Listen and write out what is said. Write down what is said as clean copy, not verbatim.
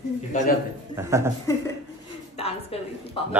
Dance कर रही थी।